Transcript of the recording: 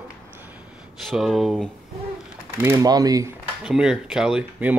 So, me and mommy, come here, Callie. Me and